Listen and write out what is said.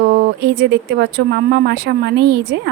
তো এই যে দেখতে পাচ্ছ মাম্মা আসা মানেই এই যে।